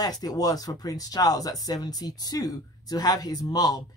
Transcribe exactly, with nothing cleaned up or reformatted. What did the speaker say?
It was for Prince Charles at seventy-two to have his mom.